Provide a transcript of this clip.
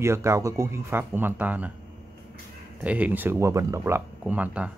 Giơ cao cái cuốn hiến pháp của Malta nè, thể hiện sự hòa bình độc lập của Malta.